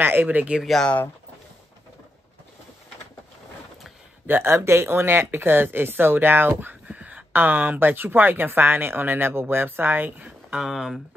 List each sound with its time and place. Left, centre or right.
0.0 s speech: right
4.3 s speech: right
4.6 s speech: right
10.5 s speech: centre